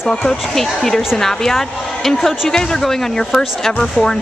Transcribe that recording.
Baseball coach Kate Peterson-Abiad. And coach, you guys are going on your first ever foreign